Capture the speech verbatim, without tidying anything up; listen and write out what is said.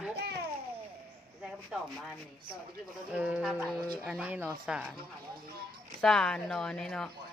ใส่กระต่อมานี่ เออ อันนี้เนาะสาร สารเนาะอันนี้เนาะ.